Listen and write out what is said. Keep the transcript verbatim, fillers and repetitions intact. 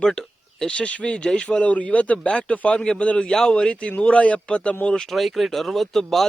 But ಯಶಸ್ವಿ ಜೈಸ್ವಾಲ್ ಅವರು ಇವತ್ತು back to ಫಾರ್ಮ್ಗೆ ಬಂದಿರೋದು ಯಾವ ರೀತಿ? ನೂರ ಎಪ್ಪತ್ತ ಮೂರು ಸ್ಟ್ರೈಕ್ ರೇಟ್, ಅರವತ್ತು ಬಾಲ್.